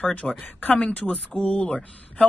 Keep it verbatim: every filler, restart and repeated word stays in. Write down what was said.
Church or coming to a school or helping.